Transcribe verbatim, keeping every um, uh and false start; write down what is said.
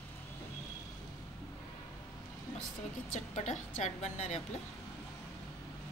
मस्तपैकी चटपटा चाट बनणार आहे आपला.